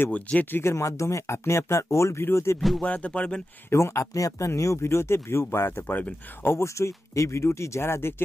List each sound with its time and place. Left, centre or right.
0.1 s music: left
0.5 s speech: left
2.8 s music: left
3.7 s speech: left
6.4 s speech: left